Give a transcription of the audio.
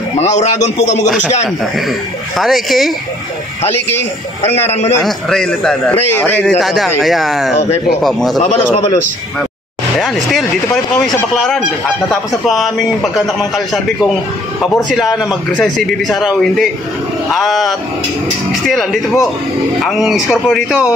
Mga uragon po kamo gabos dyan. Hali ki. Haliki, anong ngaran mo doon? Ray Letada. Ray, Ray Letada. Okay. Ayan. Okay po. Sige po, mga Mabalos, mabalos. Ayan, still, dito pa rin po kami sa Baclaran. At natapos na po ang aming pagkandak ng kalye survey kung pabor sila na mag-resign si VP Sara o hindi. At still, andito po. Ang score po dito,